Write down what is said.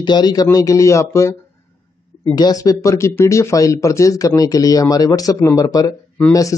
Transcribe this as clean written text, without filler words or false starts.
तैयारी करने के लिए आप गैस पेपर की PDF file purchase करने के लिए हमारे व्हाट्सएप नंबर पर मैसेज।